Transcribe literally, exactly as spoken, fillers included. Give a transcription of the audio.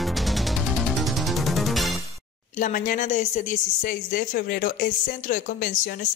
La mañana de este dieciséis de febrero, el Centro de Convenciones